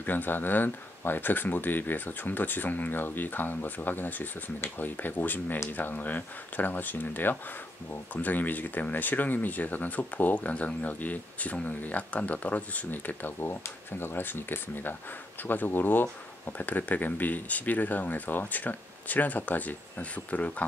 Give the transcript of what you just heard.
6연사는 FX 모드에 비해서 좀 더 지속 능력이 강한 것을 확인할 수 있었습니다. 거의 150매 이상을 촬영할 수 있는데요. 뭐 검정 이미지이기 때문에 실용 이미지에서는 소폭 연사 능력이, 지속 능력이 약간 더 떨어질 수는 있겠다고 생각을 할 수는 있겠습니다. 추가적으로 배터리팩 MB12를 사용해서 7연사까지 연사 속도를